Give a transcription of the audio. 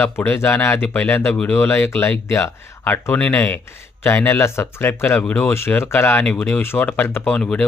पुढे जाण्याआधी पहिल्यांदा व्हिडिओला एक लाईक द्या, आठवणीने चॅनलला सबस्क्राईब करा, व्हिडिओ शेअर करा आणि व्हिडिओ शेवटपर्यंत पाहून व्हिडिओ.